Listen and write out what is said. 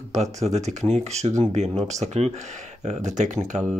But the technique shouldn't be an obstacle, the technical